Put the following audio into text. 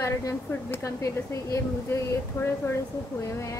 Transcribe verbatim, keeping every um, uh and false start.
Junk food भी कम पिए, जैसे ये मुझे ये थोड़े थोड़े से हुए हुए हैं।